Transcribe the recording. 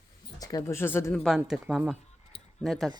Чекай, бо що за один бантик, мама, не так.